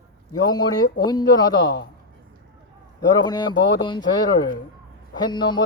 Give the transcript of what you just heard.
영혼이 온전하다. 여러분의 모든 죄를 흰눈.